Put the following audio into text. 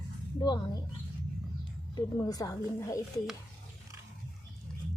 ด้วงนี้ หลุดมือสาววินนะคะ FC